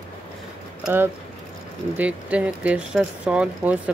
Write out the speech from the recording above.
अब देखते हैं कैसा सॉल्व हो सकता।